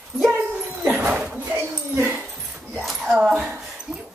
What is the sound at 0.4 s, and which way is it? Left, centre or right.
Dog, right.